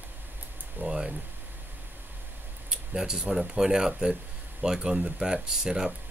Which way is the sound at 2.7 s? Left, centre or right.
Centre.